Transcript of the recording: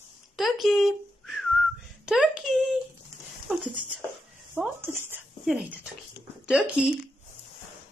Turkey. Turkey. Oh, gyere ide, Töki. Töki.